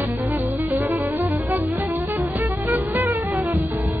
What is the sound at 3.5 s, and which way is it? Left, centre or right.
Music, right.